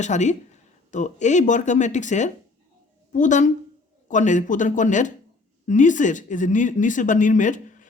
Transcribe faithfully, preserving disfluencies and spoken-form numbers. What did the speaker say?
সারি। তো এই বর্গা ম্যাট্রিক্সের প্রধান কর্ণের প্রধান কর্ণের নিচের, এই যে নিচের বা নিম্নের।